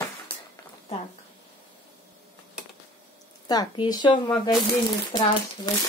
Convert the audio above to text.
Так, еще в магазине спрашивают,